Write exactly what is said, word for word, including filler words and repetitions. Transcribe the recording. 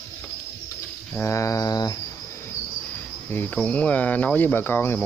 À, thì cũng nói với bà con thì.